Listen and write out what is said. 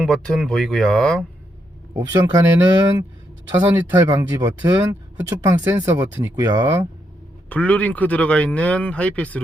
버튼 보이고요. 옵션 칸에는 차선 이탈 방지 버튼, 후측방 센서 버튼 있고요. 블루링크 들어가 있는 하이패스.